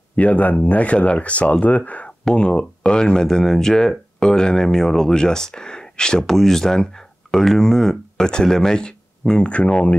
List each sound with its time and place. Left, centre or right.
0.1 s speech: left